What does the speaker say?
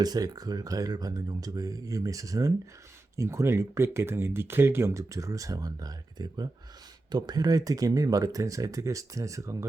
사이클 가열을 받는 용접의 위험에 있어서는 인코넬 600개 등의 니켈계 용접재료를 사용한다. 이렇게 되고요. 또 페라이트계 및 마르텐사이트계 스테인리스 강과